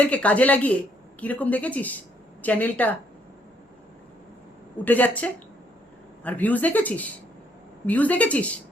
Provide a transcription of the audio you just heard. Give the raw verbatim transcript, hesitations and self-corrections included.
কাজে লাগিয়ে কীরকম দেখেছিস চ্যানেলটা উঠে যাচ্ছে? আর ভিউজ দেখেছিস? ভিউজ দেখেছিস?